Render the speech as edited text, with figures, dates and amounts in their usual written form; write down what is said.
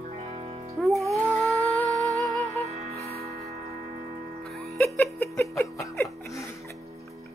What?